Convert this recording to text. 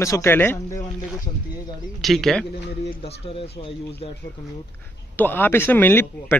इसको कह लें। Sunday one day को चलती है गाड़ी। ठीक है। के लिए मेरी एक डस्टर है, so I use that for commute. तो आप इसमें मेनली